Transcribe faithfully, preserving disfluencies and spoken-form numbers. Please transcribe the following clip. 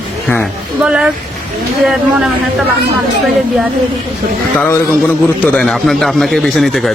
হ্যাঁ। বলে যে মনে মনে একটা ভালো মানুষ পেলে বিয়া দিয়ে দিবে। তারা ওরকম কোনো গুরুত্ব দেয় না, আপনারটা আপনাকে বেছে নিতে হয়।